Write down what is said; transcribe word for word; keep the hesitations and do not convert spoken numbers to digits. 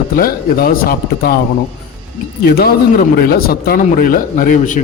ஏதாவது சாப்பிட்டு தான் ஆகணும். ஏதாவதுங்கிற முறையில் சத்தான முறையில் நிறைய விஷயங்கள்.